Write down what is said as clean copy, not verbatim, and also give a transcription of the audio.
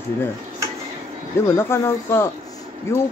ね。でもなかなかよう。